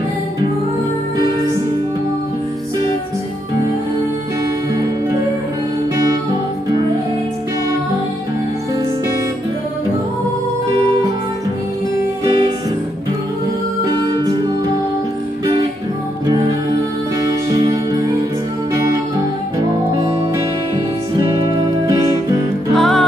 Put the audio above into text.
And merciful, slow to anger, and of great kindness. The Lord is good to all, and compassionate toward all his works.